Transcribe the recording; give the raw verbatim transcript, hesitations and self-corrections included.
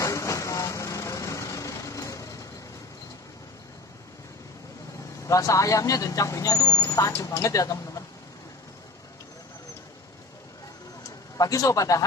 Rasa ayamnya dan cabenya tuh tajam banget ya teman-teman. Bagi Sobat.